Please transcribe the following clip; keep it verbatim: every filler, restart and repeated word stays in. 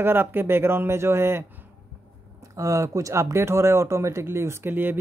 अगर आपके बैकग्राउंड में जो है आ, कुछ अपडेट हो रहा है ऑटोमेटिकली, उसके लिए भी।